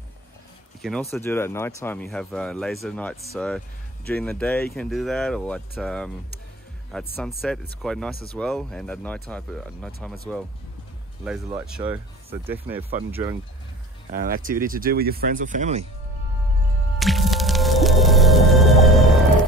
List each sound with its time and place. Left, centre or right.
1.1 s speech: centre
11.2 s speech: centre
14.1 s speech: right
17.0 s music: centre